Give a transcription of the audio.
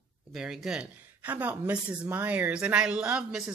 Very good. How about Mrs. Myers? And I love Mrs.